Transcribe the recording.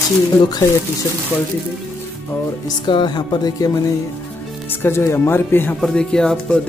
अच्छी लुक है ये टी शर्ट की क्वालिटी भी। और इसका यहाँ पर देखिए मैंने इसका जो MRP यहाँ पर देखिए आप।